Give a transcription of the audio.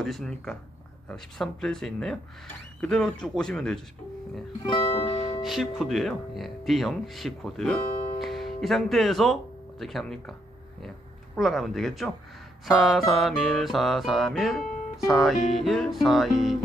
어디 있습니까? 13 fret에 있네요. 그대로 쭉 오시면 되죠. 예. C 코드예요. 예, D형 C 코드. 이 상태에서 어떻게 합니까? 예, 올라가면 되겠죠? 4 3 1 4 3 1 4 2 1 4 2.